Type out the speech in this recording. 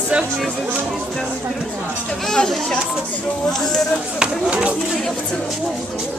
Завжди ви були здорові та багато часу проводили разом.